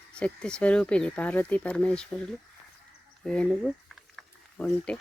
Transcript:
శక్తి స్వరూపిణి పార్వతీ పరమేశ్వరులు, ఏనుగు, ఒంటె.